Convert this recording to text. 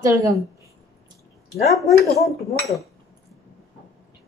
Talagang. I'm going home tomorrow.